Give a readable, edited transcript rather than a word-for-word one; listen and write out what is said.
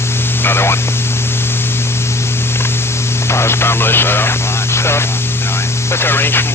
Another one. Positive set up. Set up. What's our range from